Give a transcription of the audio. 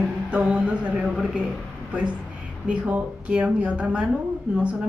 Todo el mundo se rió porque pues dijo, quiero mi otra mano, no solamente.